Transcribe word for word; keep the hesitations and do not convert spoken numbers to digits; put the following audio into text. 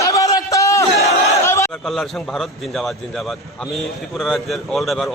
কল্যাণ সংঘ ভারত জিন্দাবাদ, জিন্দাবাদ। আমি ত্রিপুরা রাজ্যের অল ড্রাইভার।